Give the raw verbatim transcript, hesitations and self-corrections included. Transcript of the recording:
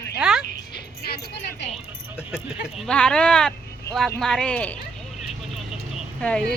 हा? भारत वाघमारे. हा, हे.